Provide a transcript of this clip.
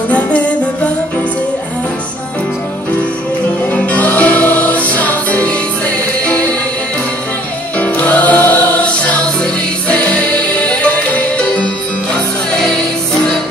On n'a même pas pensé à s'embrasser. Aux Champs-Élysées, aux Champs-Élysées, au soleil.